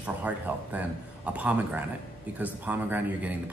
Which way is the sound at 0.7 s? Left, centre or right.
Centre.